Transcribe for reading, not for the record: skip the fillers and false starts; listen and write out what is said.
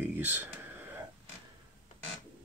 These.